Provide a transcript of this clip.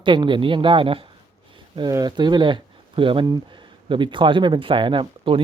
เก็งเหรียญนี้ยังได้นะ เออซื้อไปเลย เผื่อบิตคอยน์ขึ้นไปเป็นแสนอ่ะตัวนี้